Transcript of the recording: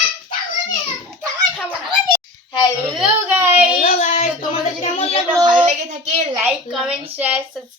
Hello guys, তো তোমাদের যদি কেমন লাগলো? ভিডিওটা ভালো লেগে থাকে, like, comment, share.